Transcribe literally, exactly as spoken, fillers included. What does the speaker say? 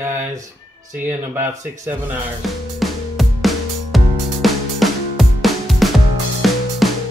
Guys, see you in about six, seven hours.